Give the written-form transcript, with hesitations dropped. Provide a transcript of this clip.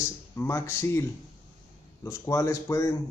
Maxsil, los cuales pueden